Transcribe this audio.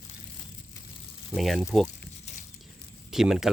ไม่งั้นพวก ที่มันกำ